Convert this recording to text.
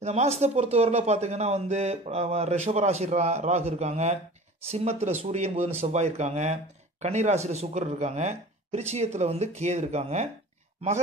இந்த மாதத்தை பொறுத்தவரையில் பார்த்தீங்கன்னா வந்து ரிஷபராசி ராகு இருக்காங்க, சிம்மத்தில் சூரியன் புதன் செவ்வாய் இருக்காங்க, கன்னிராசியில் சுக்கிரன் இருக்காங்க, விருச்சிகத்தில் வந்து கேது இருக்காங்க, மகர